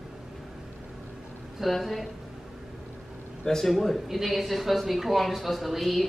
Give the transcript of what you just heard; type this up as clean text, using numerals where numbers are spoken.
So that's it? That's it what? You think it's just supposed to be cool? I'm just supposed to leave?